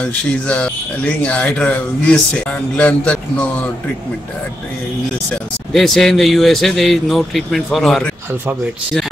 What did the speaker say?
She is living in USA and learned that no treatment at USA also. They say in the USA there is no treatment for our alphabets.